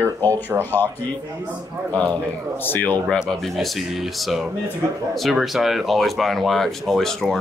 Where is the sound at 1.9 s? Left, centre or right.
Centre.